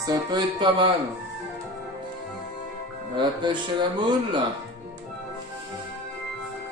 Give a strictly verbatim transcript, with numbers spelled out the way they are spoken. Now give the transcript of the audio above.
Ça peut être pas mal. À la pêche à la moule.